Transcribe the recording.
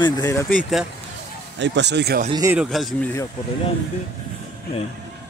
De la pista. Ahí pasó el caballero, casi me lleva por delante.